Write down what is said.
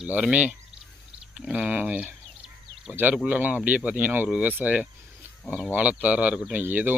எல்லாருமே பஜாருக்குள்ளெல்லாம் அப்படியே பார்த்தீங்கன்னா ஒரு விவசாய வாழைத்தாராக இருக்கட்டும், ஏதோ.